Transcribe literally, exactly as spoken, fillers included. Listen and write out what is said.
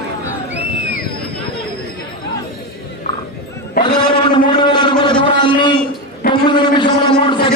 పదవ రౌండ్ మూడు వేల అడుగుల దూరాన్ని తొమ్మిది నిమిషముల మూడు.